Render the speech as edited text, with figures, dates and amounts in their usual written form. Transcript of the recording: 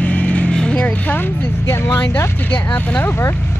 And here he comes. He's getting lined up to get up and over.